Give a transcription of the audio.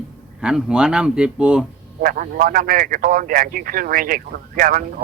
หันหัวน้ำติปู หันหัวน้ำเลยเพราะมันแดงยิ่งครึ่งไม่ใช่ยามัน